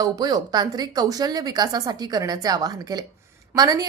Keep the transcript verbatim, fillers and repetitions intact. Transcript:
उपयोग तांत्रिक कौशल्य विकासासाठी करण्याचे आवाहन केले. माननीय.